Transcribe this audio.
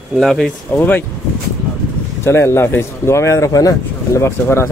अल्लाह हाफिज़। अबू भाई चले, अल्लाह हाफिज़, दुआ में याद रखो है ना। अल्लाह पाक सफ़र।